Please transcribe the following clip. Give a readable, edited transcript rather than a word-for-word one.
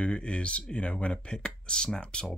Is, you know, when a pick snaps or